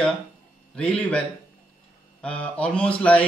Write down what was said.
Really well. Almost like.